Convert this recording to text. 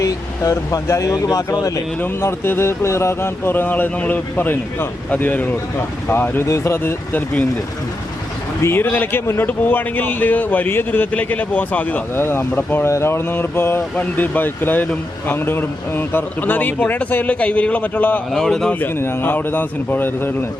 ഒരു സഞ്ചാരയോഗ്യമാക്കണമെന്നല്ലേ? എങ്കിലും നടത്തിയത് ക്ലിയർ ആക്കാൻ കുറേ നാളായി നമ്മൾ പറയുന്നു അധികാരികളോട്. ആരും ഇത് ശ്രദ്ധ ചലിപ്പിക്കുന്നില്ല. ഇത് ഈ ഒരു നിലയ്ക്ക് മുന്നോട്ട് പോവുകയാണെങ്കിൽ ഇത് വലിയ ദുരിതത്തിലേക്കല്ലേ പോകാൻ സാധ്യത? അതെ, നമ്മുടെ പുഴയുടെ അവിടെ നിന്ന് ഇപ്പോ വണ്ടി ബൈക്കിലായാലും അങ്ങോട്ടും ഇങ്ങോട്ടും കറക്റ്റ്. എന്നാൽ ഈ പുഴയുടെ സൈഡിൽ കൈവരികളോ മറ്റുള്ള ഞങ്ങൾ അവിടെ താമസിക്കുന്നു, ഞങ്ങൾ അവിടെ താമസിക്കുന്നു പുഴയുടെ സൈഡിൽ.